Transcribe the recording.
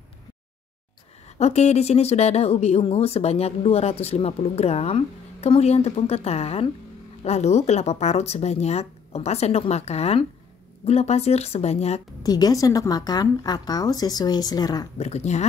Oke, di sini sudah ada ubi ungu sebanyak 250 gram, kemudian tepung ketan, lalu kelapa parut sebanyak 4 sendok makan, gula pasir sebanyak 3 sendok makan atau sesuai selera. Berikutnya